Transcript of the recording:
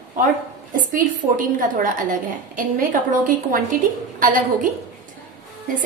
और स्पीड 14 का थोड़ा अलग है। इनमें कपड़ों की क्वांटिटी अलग होगी। जैसे।